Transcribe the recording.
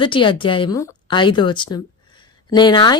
మొదటి అధ్యాయము 5వ వచనం. నేను.